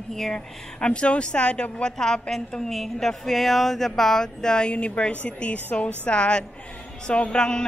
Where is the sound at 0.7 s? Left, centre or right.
Left.